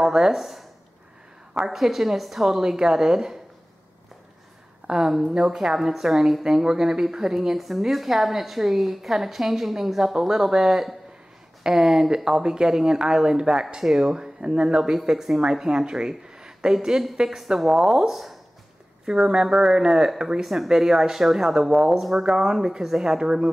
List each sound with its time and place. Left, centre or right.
0.0 s a woman's voice: centre
4.8 s a woman's voice: centre
19.0 s a woman's voice: centre